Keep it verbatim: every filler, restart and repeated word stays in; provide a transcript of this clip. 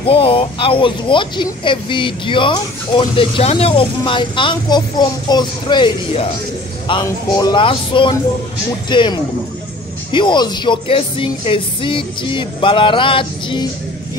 Ago, I was watching a video on the channel of my uncle from Australia, Uncle Larson Mutembo. He was showcasing a city, Ballarat.